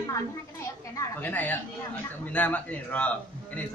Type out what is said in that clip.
Nói hai cái này, cái nào là Còn cái này á, ở miền Nam á, cái này R, cái này.